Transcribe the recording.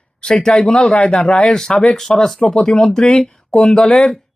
সেই ট্রাইব্যুনাল রায় দেন। রায়ের সাবেক স্বরাষ্ট্র প্রতিমন্ত্রী কোন দলের?